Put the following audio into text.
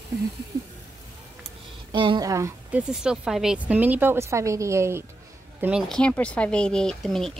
And this is still 5/8. The mini boat was $5.88. The mini camper's $5.88. The mini